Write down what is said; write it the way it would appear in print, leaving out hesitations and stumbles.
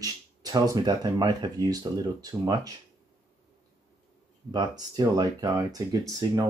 Which tells me that I might have used a little too much, but still, like, it's a good signal.